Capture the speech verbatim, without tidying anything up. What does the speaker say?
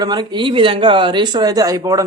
మనకి ఈ విధంగా రీస్టోర్ అయితే అయిపోవడం.